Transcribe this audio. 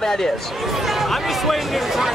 That is. I'm just waiting to